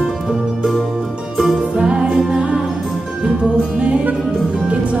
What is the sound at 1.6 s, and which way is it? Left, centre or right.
Music, right.